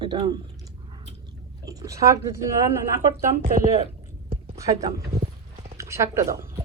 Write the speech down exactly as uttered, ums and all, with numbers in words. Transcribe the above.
এটা শাক যদি রান্না না করতাম তাহলে খাইতাম। শাকটা দাও।